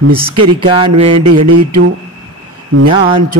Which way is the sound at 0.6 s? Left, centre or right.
Centre.